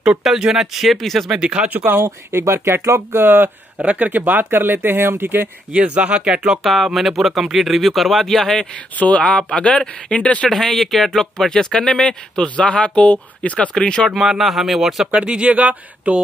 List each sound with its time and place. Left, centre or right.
0.2 s speech: centre
1.4 s speech: centre
1.7 s speech: right
2.0 s speech: right
3.7 s speech: right
4.2 s speech: right
5.7 s speech: right
6.6 s speech: centre
9.0 s speech: left
9.4 s speech: centre
10.5 s speech: centre; by 13.7 s left
13.7 s speech: centre
14.1 s speech: centre
15.0 s speech: right